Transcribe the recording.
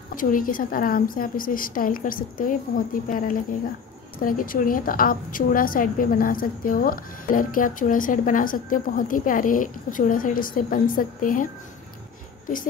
चूड़ी के साथ आराम से आप इसे स्टाइल कर सकते हो, ये बहुत ही प्यारा लगेगा। इस तरह की चूड़ी है तो आप चूड़ा सेट भी बना सकते हो, कलर के आप चूड़ा सेट बना सकते हो, बहुत ही प्यारे चूड़ा सेट इससे बन सकते हैं। तो इसे।